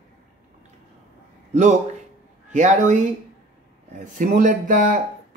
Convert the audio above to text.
Look, here we simulate the